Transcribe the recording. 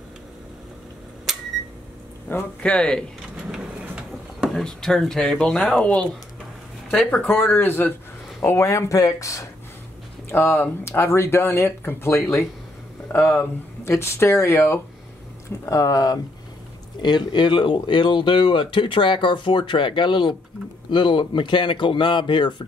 Okay, there's a turntable. Now we'll, tape recorder is a Ampex. I've redone it completely. It's stereo. It'll do a 2-track or 4-track. Got a little mechanical knob here for